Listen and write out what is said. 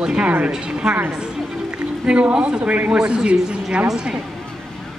Carriage, harness. They were also great horses used in jousting.